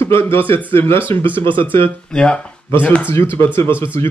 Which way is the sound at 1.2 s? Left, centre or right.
Left.